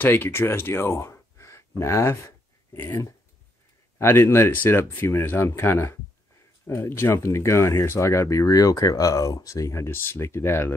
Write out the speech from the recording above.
Take your trusty old knife, and I didn't let it sit up a few minutes. I'm kind of jumping the gun here, so I got to be real careful. Uh-oh, see, I just slicked it out a little.